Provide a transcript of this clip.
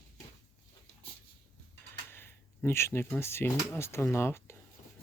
Нічник настільний, астронавт.